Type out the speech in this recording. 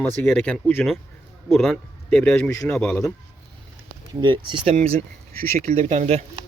Gereken ucunu buradan debriyaj müşürüne bağladım. Şimdi sistemimizin şu şekilde bir tane de